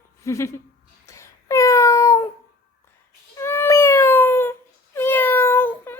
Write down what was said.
Meow. Meow. Meow.